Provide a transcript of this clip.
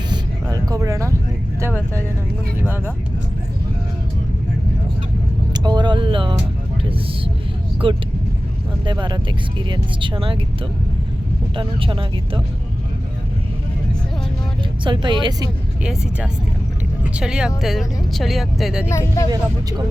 ಮಲ್ಕೊಬಿಡೋಣ, ನಿದ್ದೆ ಬರ್ತಾ ಇದೆ ನನಗೂ ಇವಾಗ. Overall it is good. Vande Bharat experience ಚೆನ್ನಾಗಿತ್ತು, ಊಟನೂ ಚೆನ್ನಾಗಿತ್ತು. ಸೊ ನೋಡಿ. ಸ್ವಲ್ಪ ಎಸಿ ಜಾಸ್ತಿ ಆಗ್ಬಿಟ್ಟಿದೆ. ಚಳಿ ಆಗ್ತಾಯಿದೆ, ಚಳಿ ಆಗ್ತಾಯಿದೆ. ಅದಕ್ಕೆ ಕಿವಿಯೆಲ್ಲ ಮುಚ್ಕೊಂಡ್ಬಿಟ್ಟು.